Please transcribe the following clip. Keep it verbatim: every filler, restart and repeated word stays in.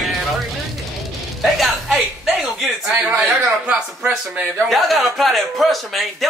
Bro. Three million? They got, hey, they ain't gonna get it to I ain't gonna lie, y'all gotta apply some pressure, man. If y'all, y'all gotta apply that pressure, man.